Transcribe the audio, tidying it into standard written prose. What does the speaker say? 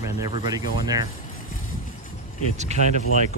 And everybody going there. It's kind of like